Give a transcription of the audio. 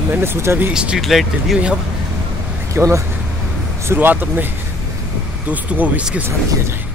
मैंने सोचा भी स्ट्रीट लाइट चली हो यहाँ पर, क्यों ना शुरुआत अपने दोस्तों को विश के साथ किया जाए।